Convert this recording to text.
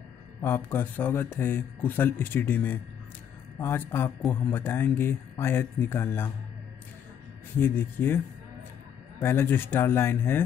आपका स्वागत है कुशल स्टडी में। आज आपको हम बताएंगे आयत निकालना। ये देखिए, पहला जो स्टार लाइन है।